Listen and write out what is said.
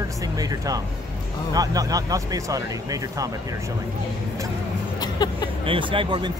To sing Major Tom. Oh. Not Space Oddity, Major Tom by Peter Schilling. And Sky Borgman.